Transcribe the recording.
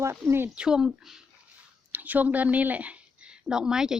ว่านี่ช่วงเดือนนี้แหละ ดอกไม้จะ